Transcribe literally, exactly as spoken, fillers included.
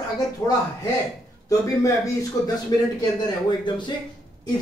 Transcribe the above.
अगर थोड़ा है तो अभी मैं अभी इसको दस मिनट के अंदर है वो एकदम से।